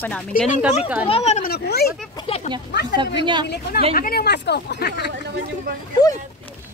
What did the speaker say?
Pa namin. Ganun kami ka ano. Kawawa naman ako, eh. Sabi niya, yan. Akin yung mask ko. Uy!